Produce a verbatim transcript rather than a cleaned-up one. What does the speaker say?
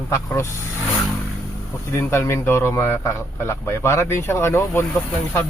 Santa Cruz, Occidental Mindoro, mga kalakbay. Para din siyang ano, bundok ng Isabela.